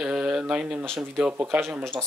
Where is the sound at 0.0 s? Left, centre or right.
Centre.